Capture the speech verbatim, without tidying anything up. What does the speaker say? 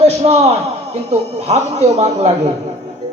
নয়, কিন্তু ভাবতেও বাঁক লাগে।